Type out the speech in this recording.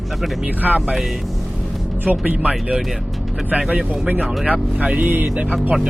แล้วก็เดี๋ยวมีข้ามไป ช่วงปีใหม่เลยเนี่ยแฟนๆก็ยังคงไม่เหงานะครับ ใครที่ได้พักผ่อน